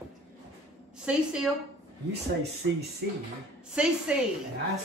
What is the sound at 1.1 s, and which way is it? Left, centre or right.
Speech, centre.